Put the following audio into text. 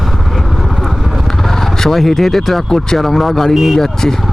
সবাই হেঁটে হেঁটে ট্র্যাক করছে আর আমরা গাড়ি নিয়ে যাচ্ছি।